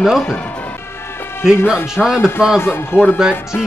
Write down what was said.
Nothing. Kings Mountain trying to find something. Quarterback T.